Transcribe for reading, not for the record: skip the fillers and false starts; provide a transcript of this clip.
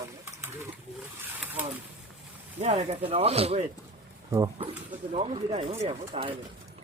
เนี่ยอะไรกันสนองเลยเว้ย โอ้ สนองมันสิได้ของเดียวเขาตายเลย